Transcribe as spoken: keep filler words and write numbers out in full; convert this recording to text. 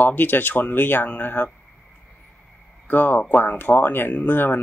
ร้อมที่จะชนหรือยังนะครับ ก็กว่างเพาะเนี่ยเมื่อมัน